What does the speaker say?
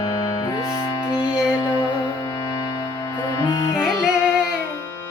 বৃষ্টি এলো, তুমি এলে।